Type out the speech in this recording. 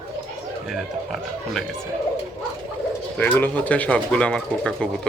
এই যে পাটা ফুলে গেছে। তো এগুলো হচ্ছে সবগুলো আমার কোকা কবুতর।